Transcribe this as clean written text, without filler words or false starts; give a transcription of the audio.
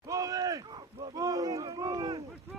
Moving! Move! Move!